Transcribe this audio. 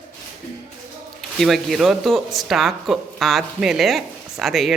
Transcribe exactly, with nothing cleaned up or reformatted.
ಇವಾಗ ಇರೋದು ಸ್ಟಾಕು ಆದಮೇಲೆ ಅದೇ.